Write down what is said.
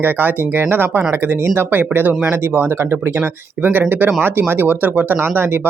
கார்த்தி இங்கே என்னதான்ப்பா நடக்குது, நீ தான்ப்பா எப்படியாவது உண்மையான தீபா வந்து கண்டுபிடிக்கணும். இவங்க ரெண்டு பேரும் மாற்றி மாற்றி ஒருத்தருக்கு ஒருத்தர் நான் தான் தீபா.